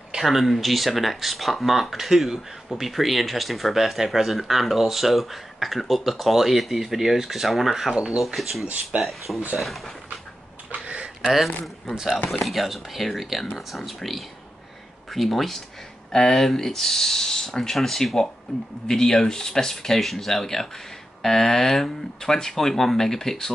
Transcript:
Canon G7X Mark II would be pretty interesting for a birthday present, and also I can up the quality of these videos because I want to have a look at some of the specs. One sec. One sec, I'll put you guys up here again. That sounds pretty moist. I'm trying to see what video specifications, there we go. 20.1 megapixel.